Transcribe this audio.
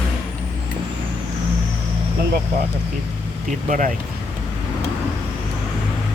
มันบ่เกาะก็ติดบ่ได้